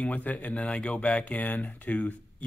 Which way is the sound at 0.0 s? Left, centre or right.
Left.